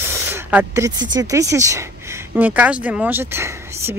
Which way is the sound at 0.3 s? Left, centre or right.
Centre.